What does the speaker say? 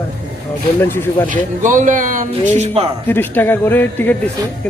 Golden শিশু পার্কে। Golden শিশু পার্ক। 30 টাকা করে টিকিট দিছে।